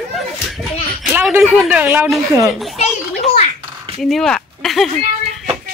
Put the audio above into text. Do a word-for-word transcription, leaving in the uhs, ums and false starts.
लावदुमखौ होनदों, लावदुमखौ। इनि हौवा।